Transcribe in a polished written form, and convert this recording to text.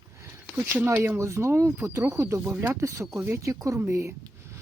Починаємо знову потроху додавати соковиті корми.